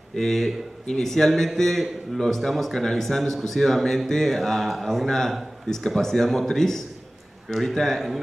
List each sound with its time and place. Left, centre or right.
0.1 s a man's voice: centre